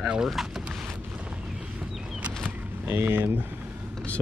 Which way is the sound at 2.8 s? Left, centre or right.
Right.